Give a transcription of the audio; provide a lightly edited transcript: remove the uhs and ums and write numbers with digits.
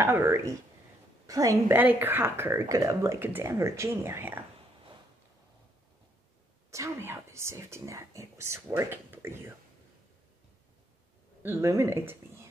Avery playing Betty Crocker could have like a damn Virginia ham. Tell me how this safety net was working for you. Illuminate me.